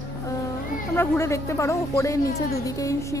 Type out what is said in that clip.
তোমরা ঘুরে দেখতে পারো, ওপরে নিচে দুদিকেই।